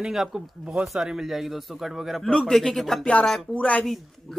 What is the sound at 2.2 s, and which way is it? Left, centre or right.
Speech, centre.